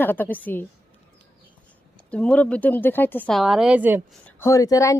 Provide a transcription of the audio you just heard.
কথা কইছি, তুমি মুরব্বী তুমি দেখাইতে চাও। আর এই যে হরিতে রাইন।